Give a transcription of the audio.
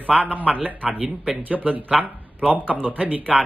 ฟ้าน้ำมันและถ่านหินเป็นเชื้อเพลิงอีกครั้ง พร้อมกำหนดให้มีการ